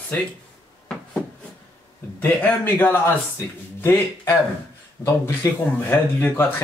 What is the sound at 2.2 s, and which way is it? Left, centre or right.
Speech, left.